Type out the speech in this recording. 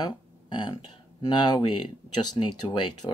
And now we just need to wait for